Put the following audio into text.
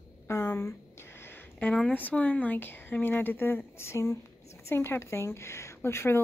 And on this one, like, I mean, I did the same type of thing. Looked for the